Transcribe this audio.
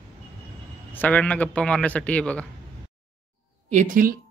सगळ्यांना गप्पा मारण्यासाठी हे बघा. येथील.